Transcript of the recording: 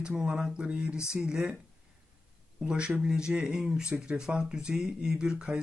Olanakları eğrisi ile ulaşabileceği en yüksek refah düzeyi iyi bir.